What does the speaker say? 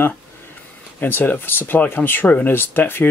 And so that supply comes through, and there's that fuse.